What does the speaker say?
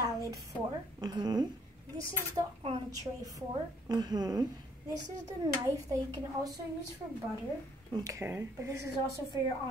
Salad fork. This is the entree fork. This is the knife that you can also use for butter. Okay. But this is also for your